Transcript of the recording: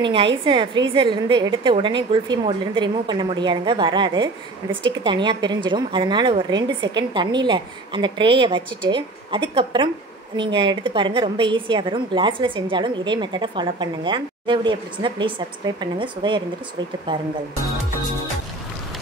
நீங்கள் ஐஸை ஃப்ரீசர்லேருந்து எடுத்த உடனே குல்ஃபி மோட்லேருந்து ரிமூவ் பண்ண முடியாதுங்க, வராது. அந்த ஸ்டிக் தனியாக பிரிஞ்சிரும். அதனால் ஒரு 2 செகண்ட் தண்ணியில் அந்த ட்ரேயை வச்சுட்டு அதுக்கப்புறம் நீங்கள் எடுத்து பாருங்கள், ரொம்ப ஈஸியாக வரும். கிளாஸில் செஞ்சாலும் இதே மெத்தடை ஃபாலோ பண்ணுங்கள். இந்த வீடியோ பிடிச்சிருந்தா ப்ளீஸ் சப்ஸ்கிரைப் பண்ணுங்கள். சுவை அறிந்துட்டு சுவைத்து பாருங்கள்.